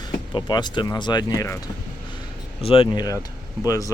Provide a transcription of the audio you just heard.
Попасти на задній ряд. Задній ряд без.